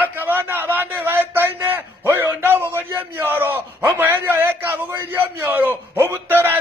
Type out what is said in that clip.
Akabana abande baetaine, oyonde abogorie emioro, omoerio oye kabogoirie emioro, obutora.